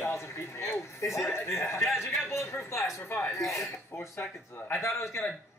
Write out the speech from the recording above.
1,000 feet in the air. Is it? Yeah. Guys, we got bulletproof glass. We're fine. 4 seconds left. I thought it was gonna.